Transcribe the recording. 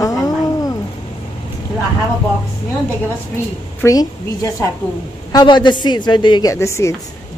Oh. I have a box, they give us free. Free? We just have to. How about the seeds? Where do you get the seeds?